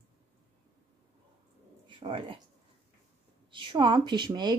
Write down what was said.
Şöyle. Şu an pişmeye